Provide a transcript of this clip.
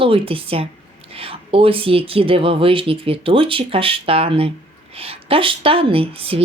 Милуйтеся. Ось які дивовижні квітучі каштани. Каштани.